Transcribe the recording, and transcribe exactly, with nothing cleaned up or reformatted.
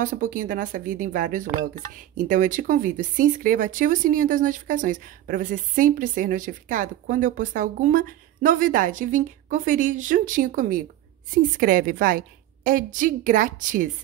Mostra um pouquinho da nossa vida em vários vlogs. Então eu te convido, se inscreva, ativa o sininho das notificações para você sempre ser notificado quando eu postar alguma novidade e vir conferir juntinho comigo. Se inscreve, vai, é de grátis.